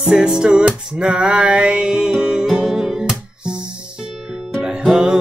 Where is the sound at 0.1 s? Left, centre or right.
Centre.